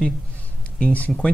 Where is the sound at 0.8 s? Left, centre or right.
Left.